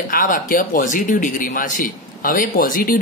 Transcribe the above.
આ વાક્ય પોઝિટિવ ડિગ્રીમાં છે. હવે પોઝિટિવ.